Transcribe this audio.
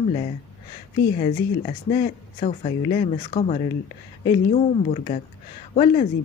لا. في هذه الأثناء سوف يلامس قمر اليوم برجك، والذي.